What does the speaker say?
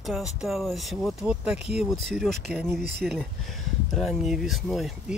Осталось. Вот такие вот сережки, они висели ранней весной. И